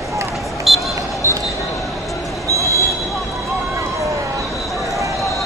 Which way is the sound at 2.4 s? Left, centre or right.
Right.